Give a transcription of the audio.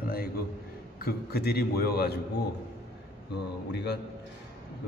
하나의 그들이 모여가지고 우리가.